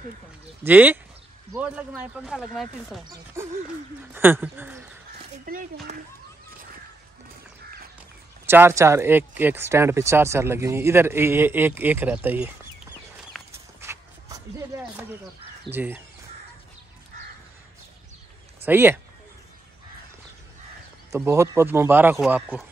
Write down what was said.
जी। Board लगवाए, पंखा लगवाए, फिर सोएंगे। चार चार, एक एक स्टैंड पे चार चार लगी हुई, इधर ये एक एक रहता है ये। जी सही है। तो बहुत बहुत मुबारक हो आपको।